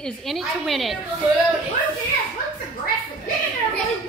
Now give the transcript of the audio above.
Is in it to win it. Luke is. Luke's aggressive. Get in there, Luke.